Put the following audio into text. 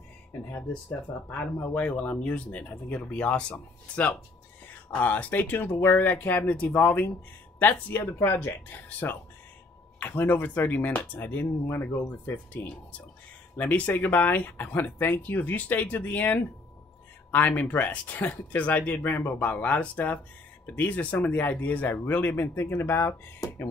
and have this stuff up out of my way while I'm using it. I think it'll be awesome. So stay tuned for where that cabinet's evolving. That's the other project. So I went over 30 minutes and I didn't want to go over 15. So let me say goodbye. I want to thank you. If you stayed to the end, I'm impressed because I did ramble about a lot of stuff. But these are some of the ideas I really have been thinking about. And